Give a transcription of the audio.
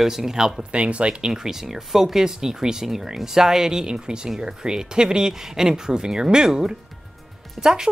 And can help with things like increasing your focus, decreasing your anxiety, increasing your creativity, and improving your mood. It's actually